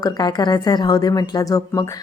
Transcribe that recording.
काय करायचं आहे, राहू दे म्हटलं, झोप मग.